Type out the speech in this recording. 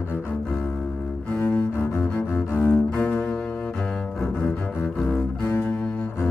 (no speech)